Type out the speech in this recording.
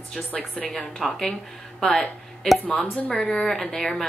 It's just like sitting down and talking, but it's Moms and Murder, and they are my